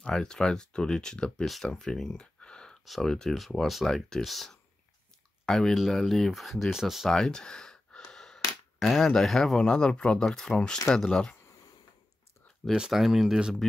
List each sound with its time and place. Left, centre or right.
0.0 s speech: centre
1.4 s speech: centre
2.8 s speech: centre
7.1 s gasp: centre
8.7 s speech: centre
9.7 s speech: centre
12.9 s speech: centre